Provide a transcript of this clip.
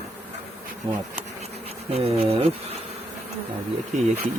От. Yekî yekî.